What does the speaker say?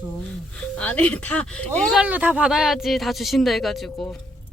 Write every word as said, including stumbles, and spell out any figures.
아니, 다 일괄로 다 받아야지 다 주신다 해가지고.